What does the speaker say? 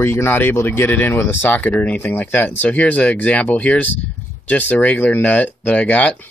You're not able to get it in with a socket or anything like that. And so here's an example. Here's just the regular nut that I got.